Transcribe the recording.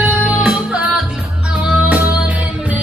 Are the only.